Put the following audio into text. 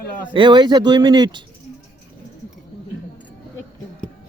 এ হয়েছে 2 মিনিট।